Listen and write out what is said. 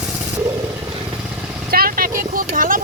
চালটাকে খুব ভালো।